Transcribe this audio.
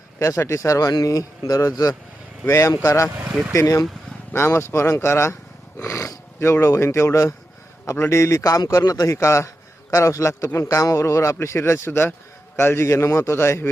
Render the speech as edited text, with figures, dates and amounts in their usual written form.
त्यासाठी सर्वांनी दररोज व्यायाम करा, नित्यनियम नामस्मरण करा. जेवढं होईल तेवढं आपलं डेली काम करणं तर ही करावंच लागतं, पण कामाबरोबर आपल्या शरीराचीसुद्धा काळजी घेणं महत्त्वाचं आहे.